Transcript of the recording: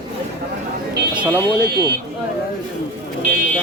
আসসালামু আলাইকুম।